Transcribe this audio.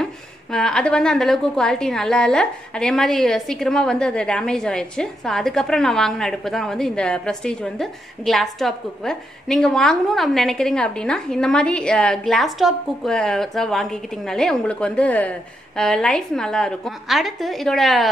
அது வந்து அந்தளவுக்கு குவாலிட்டி நல்லா இல்லை. அதே மாதிரி சீக்கிரமாக வந்து அது டேமேஜ் ஆயிடுச்சு. ஸோ அதுக்கப்புறம் நான் வாங்கின அடுப்பு தான் வந்து இந்த ப்ரெஸ்டீஜ் வந்து class top cookware. நீங்கள் வாங்கணும்னு அப்படி நினைக்கிறீங்க அப்படின்னா இந்த மாதிரி class top cookware வாங்கிக்கிட்டிங்கனாலே உங்களுக்கு வந்து லைஃப் நல்லா இருக்கும். அடுத்து இதோட